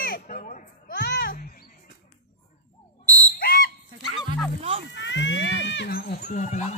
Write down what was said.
นักกีฬาออกตัวไปแล้ว